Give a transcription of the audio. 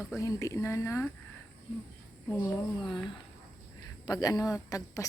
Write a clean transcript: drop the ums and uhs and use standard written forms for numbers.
Ako hindi na bumunga. Pag ano, tagpas.